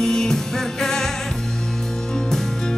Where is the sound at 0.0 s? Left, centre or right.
Centre.